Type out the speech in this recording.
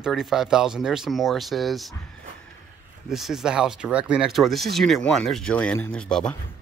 35,000. There's some Morrises. This is the house directly next door. This is unit 1. There's Jillian and there's Bubba.